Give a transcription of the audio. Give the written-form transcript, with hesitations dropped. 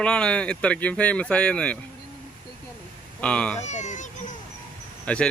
ഇത്രയ്ക്കും ഫേമസ് ആയെന്ന്. ആ, അത് ശരി.